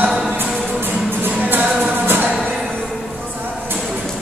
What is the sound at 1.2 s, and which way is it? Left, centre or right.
Music, right.